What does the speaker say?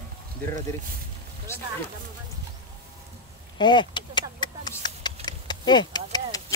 Dire ra dire. Eh. Eh.